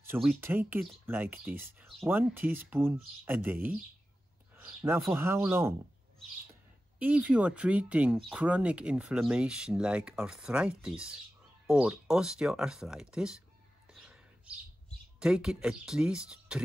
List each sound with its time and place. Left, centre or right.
0.0 s speech: centre
5.0 s speech: centre
7.0 s speech: centre
14.0 s bird: centre
15.1 s speech: centre